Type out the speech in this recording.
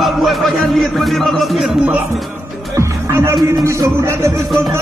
A boy violate when me go face Cuba. And I really wish you would have the son.